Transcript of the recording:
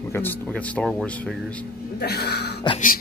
We got Star Wars figures.